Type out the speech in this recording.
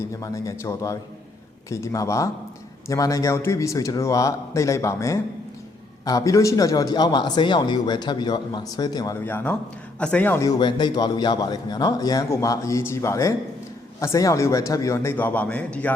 မြန်မာနိုင်ငံကျော်သွားပြီ။ Okay ဒီမှာပါ။မြန်မာနိုင်ငံကိုတွေ့ပြီဆိုရင်ကျွန်တော်တို့ကနှိပ်လိုက်ပါမယ်အာပြီးလို့ရှိရင်တော့ကျွန်တော်ဒီအောက်မှာအစိမ်းရောင်လေးကိုပဲထပ်ပြီးတော့ဒီမှာဆွဲတင်သွားလို့ရနော်အစိမ်းရောင်လေးကိုပဲနှိပ်သွားလို့ရပါတယ်ခင်ဗျာနော်အရမ်းကိုမှအရေးကြီးပါတယ်အစိမ်းရောင်လေးကိုပဲထပ်ပြီးတော့နှိပ်သွားပါမယ်အဓိက။